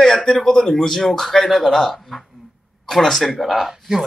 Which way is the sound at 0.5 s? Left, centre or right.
Centre.